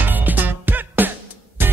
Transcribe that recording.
(no speech)